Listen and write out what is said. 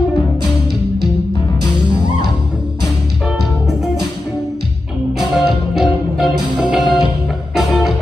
(no speech)